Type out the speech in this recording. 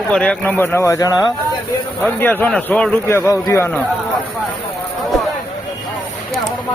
ઉપર એક નંબર નવા ચણા, 1116 રૂપિયા ભાવ થયો આનો.